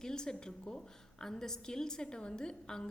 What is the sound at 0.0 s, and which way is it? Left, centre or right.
A woman's voice, centre.